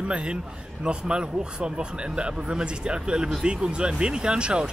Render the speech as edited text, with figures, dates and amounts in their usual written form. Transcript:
Immerhin nochmal hoch vorm Wochenende, aber wenn man sich die aktuelle Bewegung so ein wenig anschaut,